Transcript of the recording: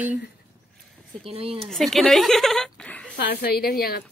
Second oying. Second oying. First oying dém yang.